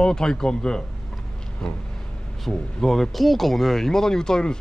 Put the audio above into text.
体感で、うん、そうだからね、校歌もね、いまだに歌えるんです。